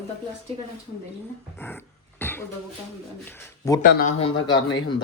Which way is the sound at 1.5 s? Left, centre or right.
Centre.